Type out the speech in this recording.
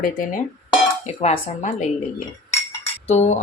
આપણે તેને એક વાસણમાં લઈ લઈએ. તો.